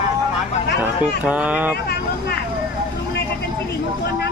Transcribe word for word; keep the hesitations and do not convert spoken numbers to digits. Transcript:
สาธุครับ วางลงค่ะลงอะไรไปเป็นสิริมงคลนะ